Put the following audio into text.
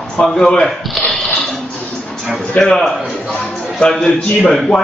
换各位，这个算是基本关。